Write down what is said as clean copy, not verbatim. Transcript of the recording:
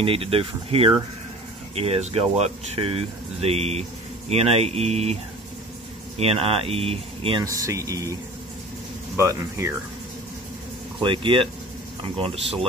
You need to do from here is go up to the NAE, NIE, NCE button here. Click it. I'm going to select.